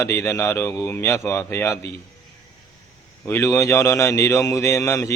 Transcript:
ဒေသနာတော်ကို မြတ်စွာဘုရားသည် ဝေဠုဝန်ကျောင်းတော်၌ နေတော်မူစဉ် အမှတ်မရှိ။